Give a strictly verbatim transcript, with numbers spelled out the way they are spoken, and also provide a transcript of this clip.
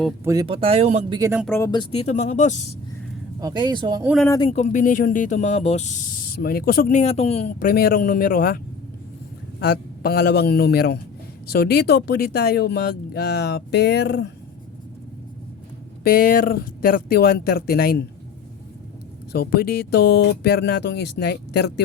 Pwede po tayo magbigay ng probables dito, mga boss. Okay, so ang una nating combination dito, mga boss, may kusog ni nga tong primerong numero ha at pangalawang numero. So dito pwede tayo mag uh, pair pair thirty-one thirty-nine. So pwede ito pair natong is thirty-one.